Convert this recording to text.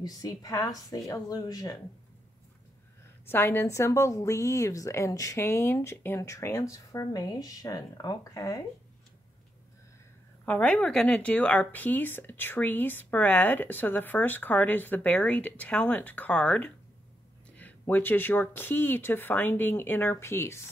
You see past the illusion. Sign and symbol, leaves and change and transformation. Okay. All right, we're going to do our peace tree spread. So the first card is the Buried Talent card, which is your key to finding inner peace.